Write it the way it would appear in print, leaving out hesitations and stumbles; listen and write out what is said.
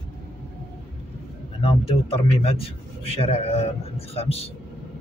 هنا نبداو الترميمات في شارع محمد الخامس.